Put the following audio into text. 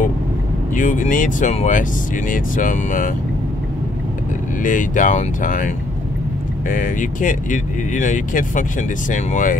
You need some rest. You need some lay down time. And you can't function the same way.